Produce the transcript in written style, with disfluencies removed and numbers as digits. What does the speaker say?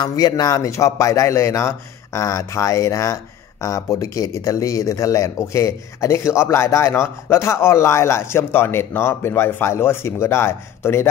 มเวียดนามนี่ชอบไปได้เลยเนาะ ไทยนะฮะโปรตุเกสอิตาลีเนเธอร์แลนด์โอเค อันนี้คือออฟไลน์ได้เนาะแล้วถ้าออนไลน์ล่ะเชื่อมต่อเน็ตเนาะเป็น Wi-Fi หรือว่าซิมก็ได้ ตัวนี้